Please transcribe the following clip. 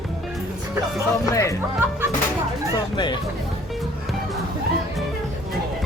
썸네일. 썸네일.